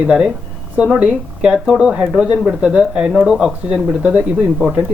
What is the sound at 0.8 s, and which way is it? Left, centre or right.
Speech, centre.